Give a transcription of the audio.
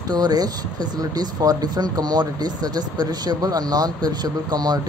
Storage facilities for different commodities such as perishable and non-perishable commodities.